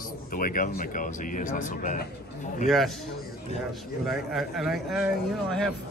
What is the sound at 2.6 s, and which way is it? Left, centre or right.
A man's voice, centre.